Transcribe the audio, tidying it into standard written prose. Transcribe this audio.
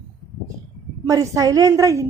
మరి శైలేంద్ర.